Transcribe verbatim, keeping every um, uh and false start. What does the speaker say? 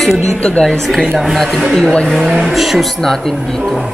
So dito guys, kailangan natin iwan yung shoes natin dito.